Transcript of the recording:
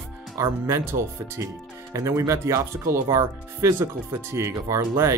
Our mental fatigue. And then we met the obstacle of our physical fatigue, of our legs.